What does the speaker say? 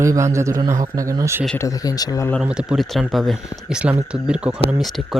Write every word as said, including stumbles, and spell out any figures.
বান জাদুটনা হোক না কেন, সে সেটা থেকে ইনশাল্লাহ আল্লাহর রহমতে পরিত্রাণ পাবে। ইসলামিক তদবির কখনো মিস্টেক করে।